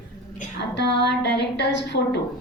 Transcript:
आता directors photo.